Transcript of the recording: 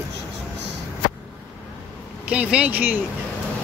Quem vende.